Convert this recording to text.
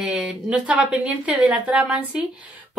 No estaba pendiente de la trama en sí.